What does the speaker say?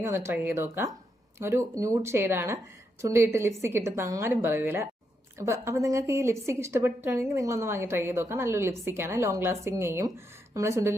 ഒന്ന് ട്രൈ ചെയ്ത് നോക്കാം. ഒരു ന്യൂഡ് ഷെയ്ഡാണ്. ചുണ്ടിയിട്ട് ലിപ്സ്റ്റിക് ഇട്ട് ആരും പറയൂല. അപ്പോൾ നിങ്ങൾക്ക് ഈ ലിപ്സ്റ്റിക് ഇഷ്ടപ്പെട്ടിട്ടുണ്ടെങ്കിൽ നിങ്ങളൊന്ന് വാങ്ങി ട്രൈ ചെയ്ത് നോക്കാം. നല്ലൊരു ലിപ്സ്റ്റിക്കാണ്. ലോങ് ലാസ്റ്റിംഗ് ചെയ്യും. നമ്മളെ ചുണ്ടിൽ.